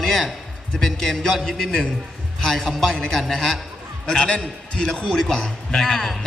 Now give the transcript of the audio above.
เนี่ยจะเป็นเกมยอดฮิตนิดหนึ่งทายคำใบ้แล้วกันนะฮะ เราจะเล่นทีละคู่ดีกว่า ได้ครับผม